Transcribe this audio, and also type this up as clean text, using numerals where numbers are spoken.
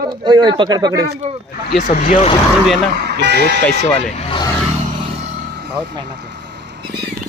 ओए ओए, पकड़ पकड़। ये सब्जियाँ जितनी भी है ना, ये बहुत पैसे वाले हैं। बहुत मेहनत लगता है।